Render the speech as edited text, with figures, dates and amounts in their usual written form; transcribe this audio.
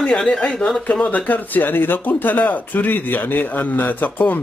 يعني أيضا كما ذكرت، يعني إذا كنت لا تريد يعني أن تقوم.